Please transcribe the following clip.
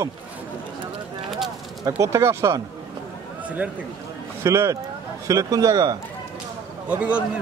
কোথেকে আসছেন? সিলেট থেকে। সিলেট। সিলেট কোন জায়গা? হবিগঞ্জ।